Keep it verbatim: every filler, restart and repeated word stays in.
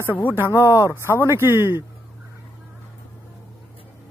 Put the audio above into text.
আছে বহুত ডাঙৰ, চাব নেকি?